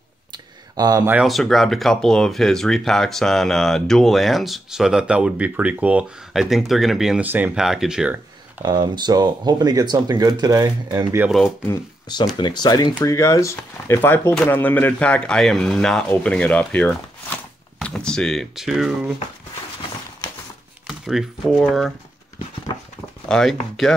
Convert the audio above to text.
I also grabbed a couple of his repacks on Dual Lands, so I thought that would be pretty cool. I think they're going to be in the same package here. So hoping to get something good today and be able to open something exciting for you guys. If I pulled an unlimited pack, I am not opening it up here. Let's see, 2, 3, 4. I